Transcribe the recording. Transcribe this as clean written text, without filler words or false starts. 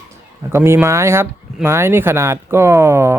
แล้วก็มีไม้ครับ ไม้นี่ขนาดก็